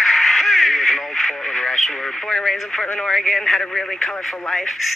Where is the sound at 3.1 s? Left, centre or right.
Centre.